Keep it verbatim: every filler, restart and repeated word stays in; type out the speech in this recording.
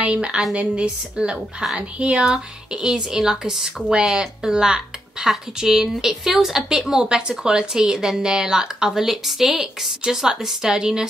And then this little pattern here. It is in like a square black packaging. It feels a bit more better quality than their like other lipsticks, just like the sturdiness.